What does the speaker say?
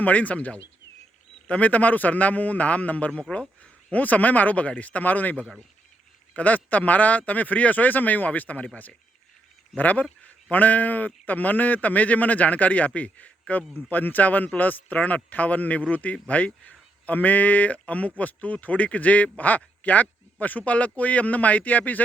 મળીને સમજાવું. તમે તમારું સરનામું, નામ, નંબર મોકલો. હું સમય મારો બગાડીશ, તમારો નહીં બગાડું. કદાચ તમે ફ્રી હશો એ સમયે હું આવીશ તમારી પાસે, બરાબર? પણ તમે જે મને જાણકારી આપી કે 55 + 3 58 નિવૃત્તિ, ભાઈ, અમે અમુક વસ્તુ થોડીક જે, હા, ક્યાંક પશુપાલકોએ અમને માહિતી આપી છે.